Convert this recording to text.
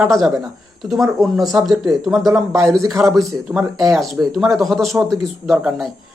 কাটা যাবে না। তো তোমার অন্য সাবজেক্টে তোমার ধরলাম বায়োলজি খারাপ হয়েছে, তোমার এ আসবে, তোমার এত হতাশ হওয়ার তো কিছু দরকার নাই।